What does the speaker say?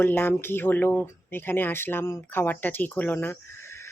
বললাম কি হলো, এখানে আসলাম, খাবারটা ঠিক হলো না।